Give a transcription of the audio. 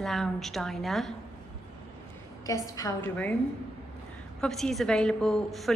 Lounge diner, guest powder room. Property is available fully.